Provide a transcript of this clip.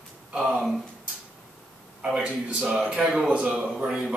I like to use Kaggle as a learning environment.